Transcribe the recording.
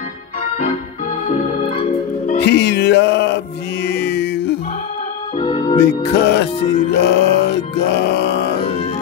He loved you because he loved God.